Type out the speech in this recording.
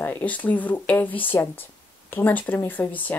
Este livro é viciante. Pelo menos para mim foi viciante.